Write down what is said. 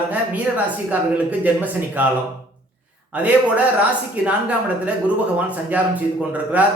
மீன ராசிக்காரர்களுக்கு ஜென்மசனி காலம். அதே போல ராசிக்கு 4ஆம் இடத்துல குரு பகவான் சஞ்சாரம் செய்து கொண்டிருக்கிறார்.